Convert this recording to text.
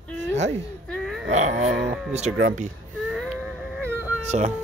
Hi. Oh, Mr. Grumpy. So.